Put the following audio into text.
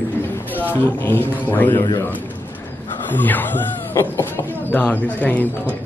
He ain't playing, dog. Yo. Dog, this guy ain't playing.